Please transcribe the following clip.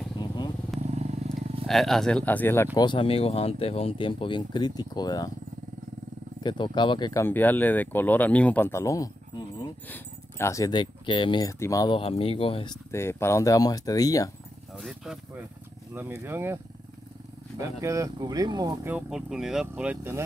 Así es la cosa, amigos. Antes fue un tiempo bien crítico, ¿verdad? Que tocaba que cambiarle de color al mismo pantalón. Así es de que, mis estimados amigos, ¿para dónde vamos este día? Ahorita, pues, la misión es ver qué descubrimos o qué oportunidad por ahí tenemos.